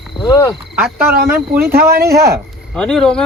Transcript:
આજ તો રોમેન પૂરી થવાની છે. હની રોમે.